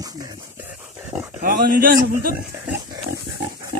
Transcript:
Hawakan nyo dyan sa buntot.